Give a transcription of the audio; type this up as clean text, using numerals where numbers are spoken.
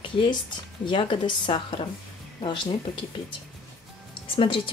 Есть ягоды с сахаром. Должны покипеть. Смотрите,